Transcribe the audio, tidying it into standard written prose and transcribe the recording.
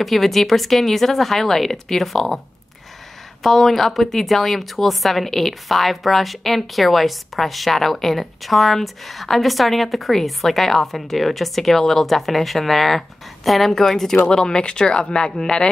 If you have a deeper skin, use it as a highlight. It's beautiful. Following up with the Bdellium Tools 785 brush and Kjaer Weis Pressed Shadow in Charmed, I'm just starting at the crease like I often do, just to give a little definition there. Then I'm going to do a little mixture of Magnetic